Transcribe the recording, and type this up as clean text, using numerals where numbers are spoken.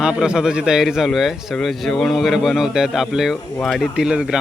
महाप्रसादाची तयारी चालू आहे. सगळं जेवण वगैरे बनवत आहेत आपले वाडीतीलच.